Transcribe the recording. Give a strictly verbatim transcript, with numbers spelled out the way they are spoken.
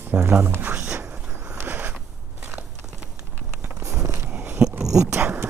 열나는 거 보시죠.